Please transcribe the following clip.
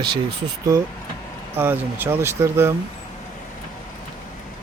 Şey sustu. Aracımı çalıştırdım.